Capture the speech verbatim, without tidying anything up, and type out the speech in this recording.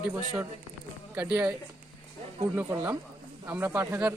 বছর কাটিয়ে পূর্ণ করলাম। আমরা পাঠাগার।